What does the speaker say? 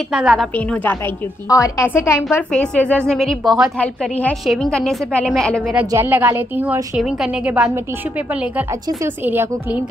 इतना ज्यादा पेन हो जाता है क्योंकि। और ऐसे टाइम पर फेस रेजर्स ने मेरी बहुत हेल्प करी है। शेविंग करने से पहले मैं aloe vera gel लगा लेती हूँ और शेविंग करने के बाद मैं टिश्यू पेपर लेकर अच्छे से उस एरिया को क्लीन।